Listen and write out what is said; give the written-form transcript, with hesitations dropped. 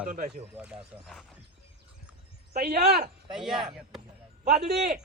તૈયાર? તૈયાર. વાદળી.